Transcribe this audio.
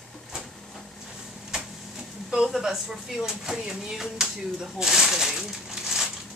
Both of us were feeling pretty immune to the whole thing.